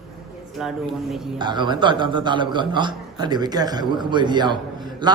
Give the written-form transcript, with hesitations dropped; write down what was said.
รอดูบนเวทีครับ ก็เหมือนต่อยตามสไตล์เราไปก่อนเนาะถ้าเดี๋ยวไปแก้ไขวุ้ยเขาเบอร์เดียว